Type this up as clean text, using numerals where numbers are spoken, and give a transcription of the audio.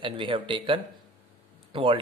And we have taken voltage.